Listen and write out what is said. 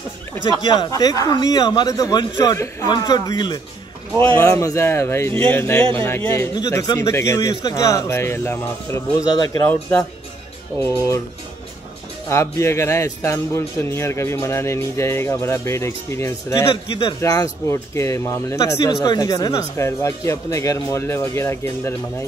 अच्छा क्या take to नहीं है हमारे तो one shot reel है। बड़ा मजा आया भाई new year night मना के। जो धक्कम धक्की हुई उसका क्या? भाई अल्लाह माफ करो, बहुत ज़्यादा क्राउड था। और आप भी अगर आए इस्तानबुल तो न्यू ईयर कभी मनाने नहीं जाइएगा, बड़ा बैड एक्सपीरियंस रहा। किधर किधर? ट्रांसपोर्ट के मामले में तकसीम स्क्वायर नहीं जाना है ना? स्क्वायर, बाकी अपने घर मोहल्ले वगैरह के अंदर मनाई।